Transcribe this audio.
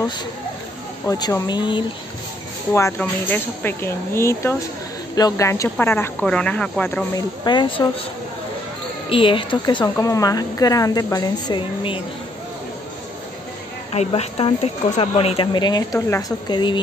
8.000, 4.000 esos pequeñitos. Los ganchos para las coronas a 4.000 pesos. Y estos que son como más grandes valen 6.000. Hay bastantes cosas bonitas. Miren estos lazos, qué divinos.